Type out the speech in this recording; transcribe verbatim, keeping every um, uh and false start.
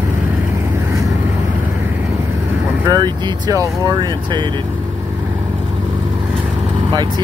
I'm very detail orientated. My team.